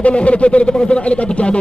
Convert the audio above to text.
Go le ke magazana le kapitano.